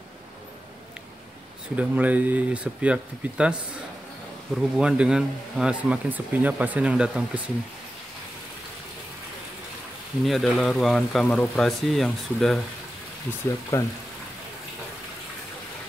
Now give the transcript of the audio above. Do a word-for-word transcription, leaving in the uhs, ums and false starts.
Sudah mulai sepi aktivitas berhubungan dengan uh, semakin sepinya pasien yang datang ke sini. Ini adalah ruangan kamar operasi yang sudah disiapkan.